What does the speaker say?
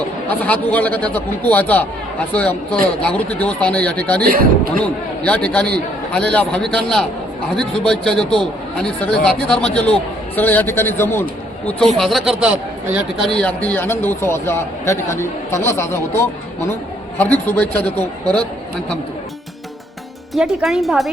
असा हात उघडला का त्याचा कुंकू व्हायचा, असं आमचं जागृती देवस्थान आहे या ठिकाणी. म्हणून या ठिकाणी आलेल्या भाविकांना हार्दिक शुभेच्छा देतो आणि सगळे जाती धर्माचे लोक सगळे या ठिकाणी जमून उत्सव साजरा करतात आणि या ठिकाणी अगदी आनंद उत्सव या ठिकाणी चांगला साजरा होतो. म्हणून हार्दिक शुभेच्छा देतो परत आणि थांबतो. या ठिकाणी भाविक.